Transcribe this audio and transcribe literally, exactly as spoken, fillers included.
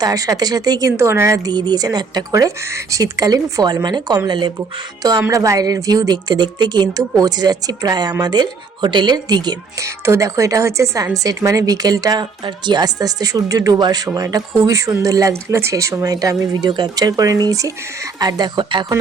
তার সাথে সাথেই কিন্তু ওনারা দিয়ে দিয়েছেন একটা করে শীতকালীন ফল, মানে কমলা লেবু। তো আমরা বাইরের ভিউ দেখতে দেখতে কিন্তু পৌঁছে যাচ্ছি প্রায় আমাদের হোটেলের দিকে। তো দেখো, এটা হচ্ছে সানসেট, মানে বিকেলটা আর কি, আস্তে আস্তে সূর্য ডোবার সময়টা খুবই সুন্দর লাগছিলো। সেই সময়টা আমি ভিডিও ক্যাপচার করে নিয়েছি। আর দেখো এখন।